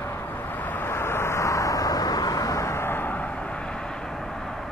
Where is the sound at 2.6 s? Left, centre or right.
Left.